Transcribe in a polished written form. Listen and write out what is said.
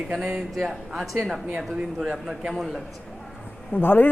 এখানে যে আছেন আপনি এতদিন ধরে, আপনার কেমন লাগছে? ভালোই।